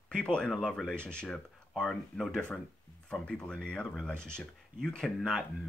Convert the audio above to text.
People in a love relationship are no different from people in any other relationship. You cannot